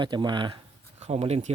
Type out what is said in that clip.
จะมาเข้ามาเล่นที่